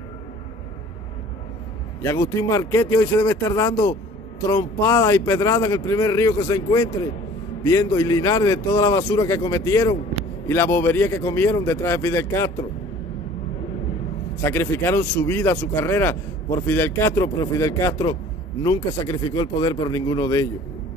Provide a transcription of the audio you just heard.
Y Agustín Marchetti hoy se debe estar dando trompada y pedrada en el primer río que se encuentre, viendo y Linares de toda la basura que cometieron y la bobería que comieron detrás de Fidel Castro. Sacrificaron su vida, su carrera por Fidel Castro, pero Fidel Castro nunca sacrificó el poder por ninguno de ellos.